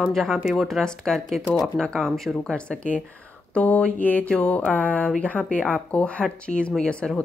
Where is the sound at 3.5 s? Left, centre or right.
Left.